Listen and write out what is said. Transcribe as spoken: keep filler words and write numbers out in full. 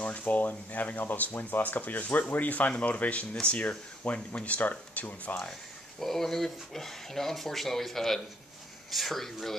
Orange Bowl and having all those wins the last couple of years. Where, where do you find the motivation this year when, when you start two and five? Well, I mean, we've, you know, unfortunately, we've had three really.